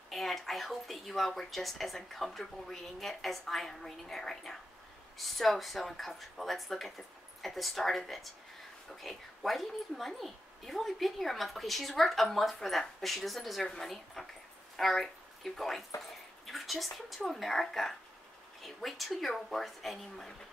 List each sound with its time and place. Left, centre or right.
0.1 s a woman's voice: centre